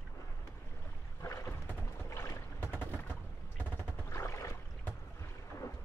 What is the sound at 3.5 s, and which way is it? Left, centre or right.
Machine gun, left.